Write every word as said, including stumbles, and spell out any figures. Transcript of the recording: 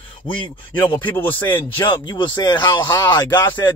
We, you know, when people were saying jump, you were saying how high. God said